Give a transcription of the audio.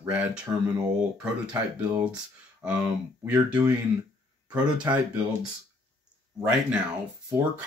RadTerminal prototype builds. We are doing prototype builds right now for